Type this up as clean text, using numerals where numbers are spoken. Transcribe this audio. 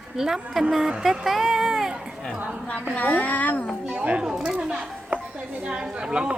ล้ำขนาดแต๊ๆ ลำ ลำ กำลัง